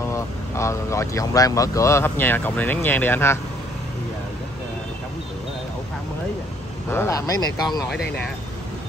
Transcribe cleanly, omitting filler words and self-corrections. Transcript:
Gọi chị Hồng Loan mở cửa thắp nhang, cộng này nén nhang đi anh ha. Bây giờ chắc đóng cửa ổ khóa mới rồi. Bữa là mấy mẹ con ngồi ở đây nè.